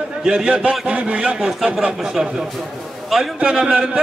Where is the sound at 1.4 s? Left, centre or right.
Centre.